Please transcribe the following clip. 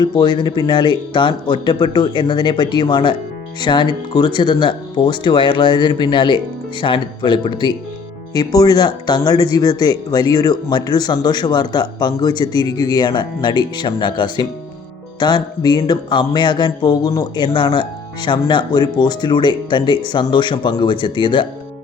പോയതിന് പിന്നാലെ താൻ ഒറ്റപ്പെട്ടു എന്നതിനെ പറ്റിയുമാണ് ഷാനിദ് കുറിച്ചതെന്ന് പോസ്റ്റ് വൈറലായതിനു പിന്നാലെ ഷാനിദ് വെളിപ്പെടുത്തി. ഇപ്പോഴിതാ തങ്ങളുടെ ജീവിതത്തെ മറ്റൊരു സന്തോഷ വാർത്ത പങ്കുവച്ചെത്തിയിരിക്കുകയാണ് നടി ഷംന കാസിം. താൻ വീണ്ടും അമ്മയാകാൻ പോകുന്നു എന്നാണ് ഷംന ഒരു പോസ്റ്റിലൂടെ തന്റെ സന്തോഷം പങ്കുവച്ചെത്തിയത്.